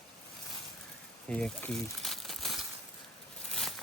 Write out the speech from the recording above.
Який.